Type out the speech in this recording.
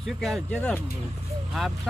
શું કે જે તો.